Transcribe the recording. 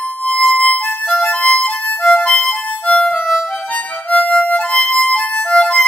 (no speech)